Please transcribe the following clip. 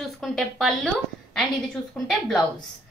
చూసుకుంటే పళ్ళు అండ్ ఇది చూసుకుంటే బ్లౌజ్.